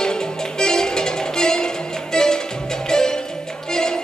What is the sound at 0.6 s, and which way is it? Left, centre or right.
Music, centre.